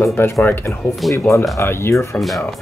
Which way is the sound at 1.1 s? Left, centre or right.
Left.